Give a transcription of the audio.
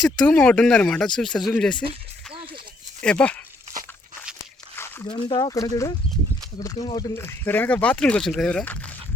తూము ఒకటి ఉందన్నమాట. చూస్తే జూమ్ చేసి ఏబా ఇదంతా అక్కడ చూడు, అక్కడ తూము ఒకటి ఉంది. ఇక్కడ వెనక బాత్రూమ్కి వచ్చింది కదా ఎవరు.